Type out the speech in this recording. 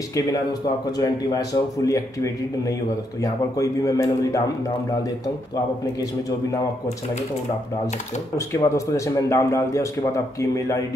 इसके बिना दोस्तों आपका जो एंटीवायरस है वो फुली एक्टिवेटेड नहीं होगा। दोस्तों यहाँ पर कोई भी मैं मैनुअली नाम डाल देता हूँ, तो आप अपने केस में जो भी नाम आपको अच्छा लगे तो वो आप डाल सकते हो। उसके बाद दोस्तों जैसे मैंने नाम डाल दिया, उसके बाद आपकी ईमेल आईडी।